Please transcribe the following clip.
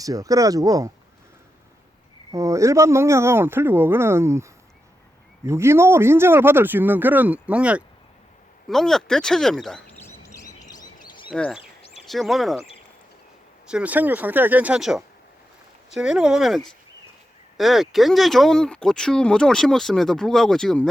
있어요. 그래가지고 일반 농약하고는 틀리고 그거는 유기농업 인증을 받을 수 있는 그런 농약 대체제입니다. 예, 지금 보면은 지금 생육 상태가 괜찮죠. 지금 이런 거 보면은 예, 굉장히 좋은 고추 모종을 심었음에도 불구하고 지금.